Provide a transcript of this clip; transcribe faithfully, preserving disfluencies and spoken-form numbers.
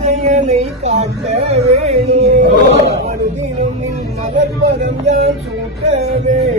என்னை காட்ட வேணும். அனுதினம் நின் மலர்பதம் யான் சூட்ட வேணும்.